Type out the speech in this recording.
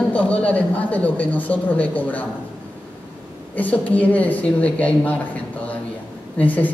Dólares más de lo que nosotros le cobramos. Eso quiere decir de que hay margen todavía.